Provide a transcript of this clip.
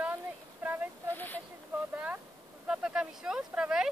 I z prawej strony też jest woda. Zatoka, Misiu, z prawej?